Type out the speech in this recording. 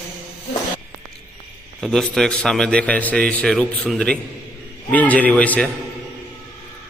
તો દોસ્તો, એક સામે દેખાય છે એ છે રૂપસુંદરી, બિનઝેરી હોય છે.